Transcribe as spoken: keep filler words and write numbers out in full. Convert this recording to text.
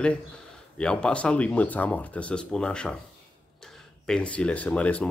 Iau pasa lui mâța moartă, să spun așa. Pensiile se măresc numai.